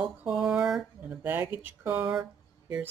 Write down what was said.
Car and a baggage car. Here's